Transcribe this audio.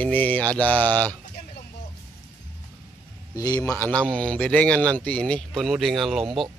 Ini ada 5-6 bedengan nanti ini penuh dengan lombok.